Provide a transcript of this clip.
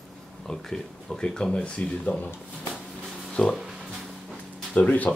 Okay, come and see this dog now. So the ribs are